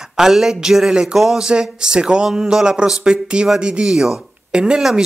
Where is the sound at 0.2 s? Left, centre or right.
Centre.